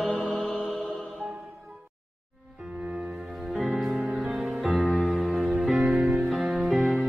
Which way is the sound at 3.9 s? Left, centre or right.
Centre.